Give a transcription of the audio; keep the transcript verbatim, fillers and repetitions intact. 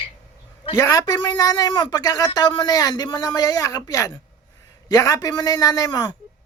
Yakapin mo yung nanay mo. Pagkakataon mo na yan, di mo na mayayakap yan. Yakapin mo na yung nanay mo.